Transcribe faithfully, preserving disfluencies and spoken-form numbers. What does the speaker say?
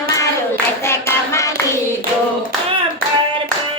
મારું લટકામાં લીધું.